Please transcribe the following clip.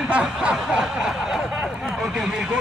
Okay, we'll go.